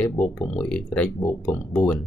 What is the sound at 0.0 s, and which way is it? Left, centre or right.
Speech, left.